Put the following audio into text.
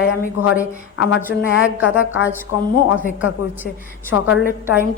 আমি ঘরে, আমার জন্য এক গাদা কাজকর্ম অপেক্ষা করছে। সকালের টাইম।